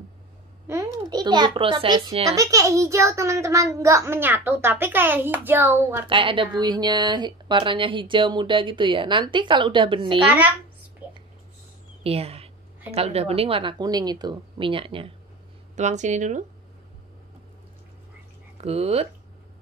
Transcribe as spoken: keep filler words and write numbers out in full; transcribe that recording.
Hmm, tidak. Tunggu prosesnya. Tapi, tapi kayak hijau, teman-teman, nggak menyatu, tapi kayak hijau warnanya. Kayak ada buihnya, warnanya hijau muda gitu ya. Nanti kalau udah bening, Sekarang iya. Kalau udah bening warna kuning itu minyaknya. Tuang sini dulu. Good.